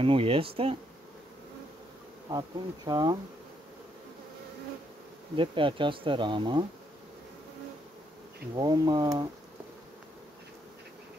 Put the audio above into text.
Nu este, atunci de pe această ramă vom